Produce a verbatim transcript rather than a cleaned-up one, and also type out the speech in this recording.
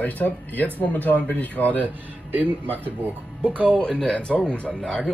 Habe. Jetzt momentan bin ich gerade in Magdeburg-Buckau in der Entsorgungsanlage.